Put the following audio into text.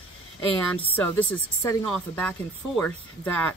And so this is setting off a back and forth that